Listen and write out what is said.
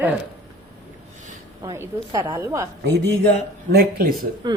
ಇದು ಸರ ಅಲ್ವಾ? ಇದೀಗ ನೆಕ್ಲೆಸ್.